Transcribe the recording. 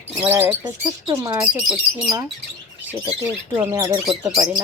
আমার আর একটা ছোট্ট মা আছে, পুচকি মা, সেটাকে একটু আমি আদর করতে পারি না।